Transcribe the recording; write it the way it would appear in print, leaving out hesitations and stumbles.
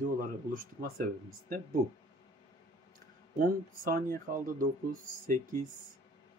Videoları oluşturma sebebimiz de bu. 10 saniye kaldı. 9, 8,